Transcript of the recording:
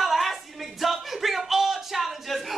Tallahassee to McDuff. Bring up all challengers.